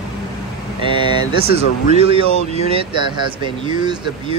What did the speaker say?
And this is a really old unit that has been used, abused.